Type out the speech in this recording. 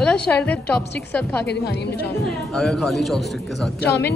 बोला शर्त है चॉपस्टिक सब खा के दिखानी है मुझे चाउमीन। अगर खा ली चॉपस्टिक के साथ क्या? चाउमीन।